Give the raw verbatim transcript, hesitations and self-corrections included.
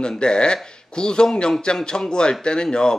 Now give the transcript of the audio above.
줬는데 구속영장 청구할 때는요.